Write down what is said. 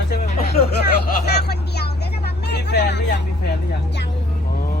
ใช่ไหม ใช่มาคนเดียวเดี๋ยวจะมาแม่ มีแฟนหรือยังมีแฟนหรือยัง ยังเลย อ๋อ